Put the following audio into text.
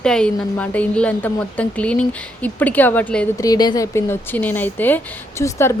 అయిందనమాట. ఇల్లు అంతా మొత్తం క్లీనింగ్ ఇప్పటికీ అవ్వట్లేదు. 3 డేస్ అయిపోయింది వచ్చి. నేనైతే చూస్తారు.